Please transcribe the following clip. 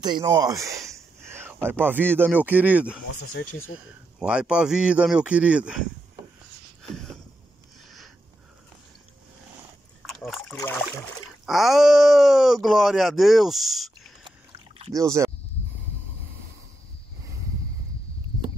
9. Vai pra vida, meu querido. Mostra certinho seu corpo. Vai pra vida, meu querido. Nossa, que lata. Ah, glória a Deus. Deus é.